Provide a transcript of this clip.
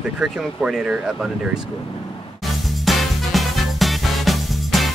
The curriculum coordinator at Londonderry School.